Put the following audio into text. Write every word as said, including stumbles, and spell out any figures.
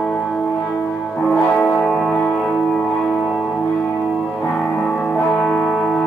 (no speech)